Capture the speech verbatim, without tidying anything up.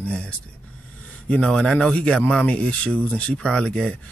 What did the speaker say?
Nasty. You know, and I know he got mommy issues, and she probably got